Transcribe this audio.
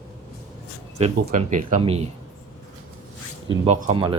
Facebook Fanpage ก็มี inbox เข้ามาเลย